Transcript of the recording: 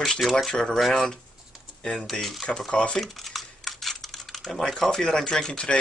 Push the electrode around in the cup of coffee. And my coffee that I'm drinking today